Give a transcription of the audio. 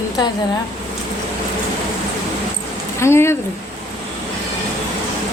ತಿಂತಾ ಇದ್ದಾರೆ. ಹಂಗಾದ್ರಿ.